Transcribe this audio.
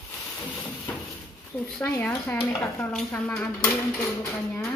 Susah ya, saya minta tolong sama Abi untuk bukanya.